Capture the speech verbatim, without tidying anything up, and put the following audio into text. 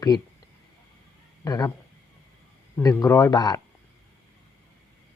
ผิด นะครับ หนึ่งร้อย บาท